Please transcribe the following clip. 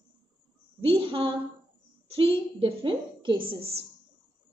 We have three different cases.